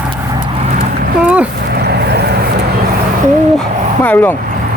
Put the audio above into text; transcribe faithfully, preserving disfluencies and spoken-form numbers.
เออ โอ้มาพี่น้อง